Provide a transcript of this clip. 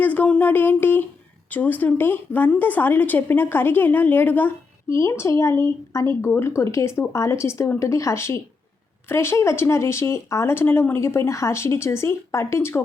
సీరియస్గా ఉన్నాడు ఏంటి? చూస్తుంటే 100 సార్లు చెప్పినా కరిగేలా లేడుగా. ఏం చెయ్యాలి అని గోర్లు కొరికేస్తూ ఆలోచిస్తూ ఉంటుంది హర్షి. ఫ్రెష్ అయి వచ్చిన రిషి ఆలోచనలో మునిగిపోయిన హర్షిని చూసి పట్టించుకో.